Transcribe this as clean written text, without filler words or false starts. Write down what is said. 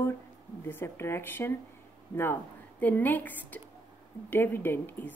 The subtraction. Now the next dividend is